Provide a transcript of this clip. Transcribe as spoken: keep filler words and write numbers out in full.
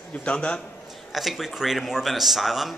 You've done that? I think we've created more of an asylum.